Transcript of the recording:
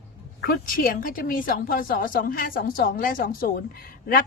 ครุฑเฉียงเขาจะมี2พศ2522 และ 20 รับ